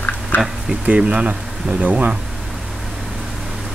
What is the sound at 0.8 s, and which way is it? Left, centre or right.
Speech, right.